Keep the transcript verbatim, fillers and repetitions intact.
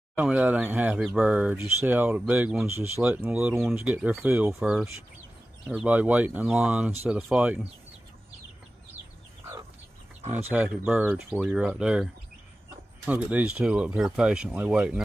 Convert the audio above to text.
Tell me that ain't happy birds. You see all the big ones just letting the little ones get their fill first. Everybody waiting in line instead of fighting. That's happy birds for you right there. Look at these two up here patiently waiting.